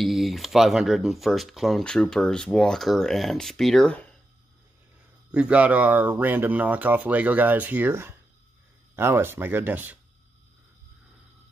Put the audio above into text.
The 501st Clone Troopers Walker and Speeder. We've got our random knockoff Lego guys here. Alice, my goodness.